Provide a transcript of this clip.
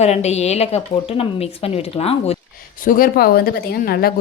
2 ஏலக்காய் போட்டு நம்ம மிக்ஸ் பண்ணி விட்டுக்கலாம். சுகர் பாவு வந்து பார்த்திங்கன்னா நல்லா.